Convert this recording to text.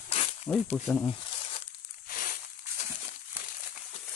Uy, pusang.